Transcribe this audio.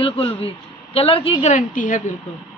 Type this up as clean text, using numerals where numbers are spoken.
बिल्कुल भी कलर की गारंटी है बिल्कुल।